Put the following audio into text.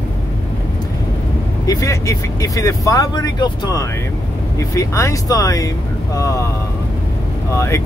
If the fabric of time, if Einstein.